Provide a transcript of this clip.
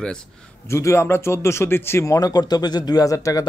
Dress. যদিও আমরা 1400 দিচ্ছি, মনে করতে হবে যে 2000 টাকা।